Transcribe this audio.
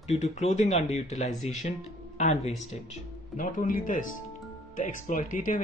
due to clothing underutilization and wastage. Not only this, the exploitative